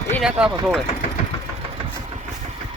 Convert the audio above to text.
એ ના તો આપણે સોળે.